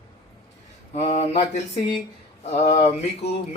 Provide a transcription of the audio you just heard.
నాకు తెలిసి మీకు.